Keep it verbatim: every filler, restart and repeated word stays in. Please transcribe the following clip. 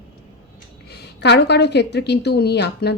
কারো কারো ক্ষেত্রে কিন্তু উনি আপনার।